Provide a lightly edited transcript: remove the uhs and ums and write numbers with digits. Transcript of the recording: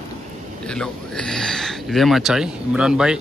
ये लो, ఇదే మా చాయ్. ఇమ్రాన్ భాయ్.